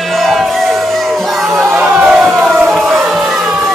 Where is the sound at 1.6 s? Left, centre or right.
Right; by 2.5 s centre.